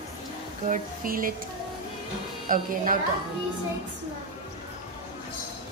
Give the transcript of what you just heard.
Good, feel it. Okay, now tell me.